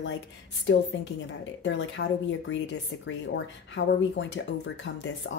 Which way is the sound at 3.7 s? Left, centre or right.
Left.